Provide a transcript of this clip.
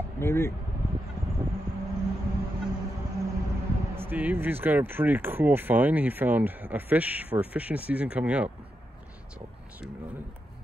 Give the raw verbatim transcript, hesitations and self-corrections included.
Maybe. Steve, he's got a pretty cool find. He found a fish for fishing season coming up. So I'll zoom in on it.